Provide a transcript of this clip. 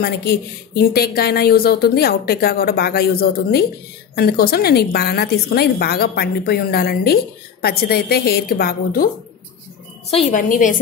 మనకి ఇంటేక్గా అయినా యూజ్ అవుతుంది, అవుట్టేక్గా కూడా బాగా యూజ్ అవుతుంది. అందుకోసం నేను ఈ బనానా తీసుకున్నా. ఇది బాగా పండిపోయి ఉండాలండి, పచ్చిదైతే హెయిర్కి బాగోదు. సో ఇవన్నీ వేసి.